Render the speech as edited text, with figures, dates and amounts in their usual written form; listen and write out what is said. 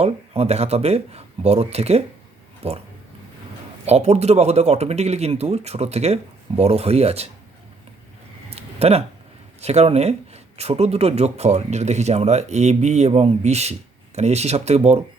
আমার দেখাতে হবে বড় থেকে বড়। অপর দুটো বাহু দেখো অটোমেটিক্যালি কিন্তু ছোট থেকে বড় হয়েই আছে, তাই না? সে কারণে ছোট দুটো যোগফল যেটা দেখেছি আমরা AB এবং BC, কারণ AC সব থেকে বড়।